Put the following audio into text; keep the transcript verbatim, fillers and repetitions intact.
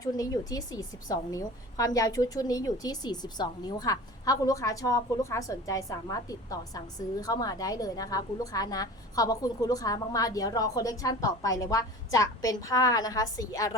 ชุดนี้อยู่ที่ สี่สิบสอง นิ้ว ความยาวชุดชุดนี้อยู่ที่ สี่สิบสอง นิ้วค่ะ ถ้าคุณลูกค้าชอบคุณลูกค้าสนใจสามารถติดต่อสั่งซื้อเข้ามาได้เลยนะคะ คุณลูกค้านะ ขอบพระคุณคุณลูกค้ามากๆ เดี๋ยวรอคอลเลกชันต่อไปเลยว่าจะเป็นผ้านะคะ สีอะไร